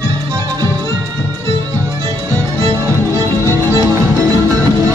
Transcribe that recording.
(no speech)